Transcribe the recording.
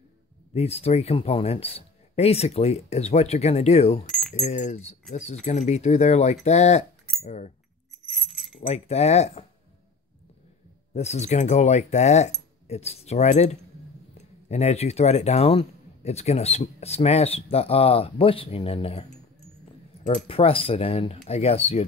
These three components. Basically, is what you're going to do is this is going to be through there like that, or like that. This is going to go like that. It's threaded. And as you thread it down, it's going to smash the bushing in there. Or press it in, I guess you'd